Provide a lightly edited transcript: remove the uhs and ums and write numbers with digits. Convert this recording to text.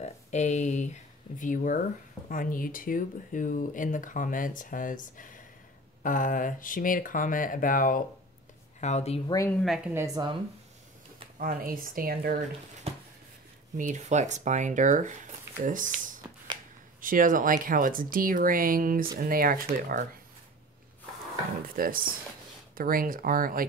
A viewer on YouTube who in the comments has, she made a comment about how the ring mechanism on a standard Meade Flexbinder, this, she doesn't like how it's D-rings, and they actually are. Move this. The rings aren't like